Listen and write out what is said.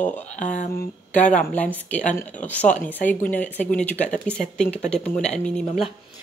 Garam, lime salt ni saya guna juga, tapi setting kepada penggunaan minimum lah.